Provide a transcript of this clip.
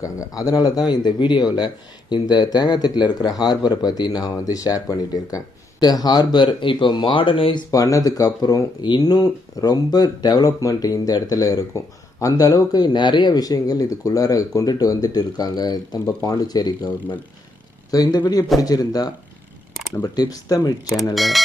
இருக்காங்க. அதனால தான் இந்த வீடியோவில் இந்த தேங்காய்த்திட்டில் இருக்கிற ஹார்பரை பற்றி நான் வந்து ஷேர் பண்ணிகிட்டு இருக்கேன். இந்த ஹார்பர் இப்போ மாடர்னைஸ் பண்ணதுக்கப்புறம் இன்னும் ரொம்ப டெவலப்மெண்ட் இந்த இடத்துல இருக்கும். அந்த அளவுக்கு நிறைய விஷயங்கள் இதுக்குள்ளார கொண்டுட்டு வந்துட்டு இருக்காங்க நம்ம பாண்டிச்சேரி கவர்மெண்ட். ஸோ இந்த வீடியோ பிடிச்சிருந்தா நம்ம டிப்ஸ் தமிழ் சேனலை